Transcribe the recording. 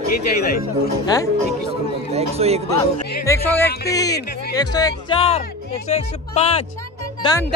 ये चाहिए है? 101 दे दो। 101 3, 101 4, 101 5। डन।